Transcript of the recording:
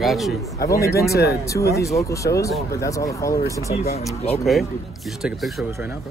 Got you. I've only been to 2 of these local shows, but that's all the followers since I've gotten. Okay. You should take a picture of us right now, bro.